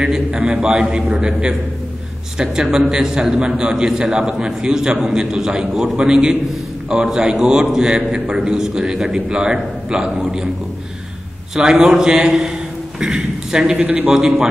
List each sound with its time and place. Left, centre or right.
0.3 s a man's voice: right
2.3 s a man's voice: centre
11.5 s a man's voice: centre
13.8 s a man's voice: right
14.1 s a man's voice: centre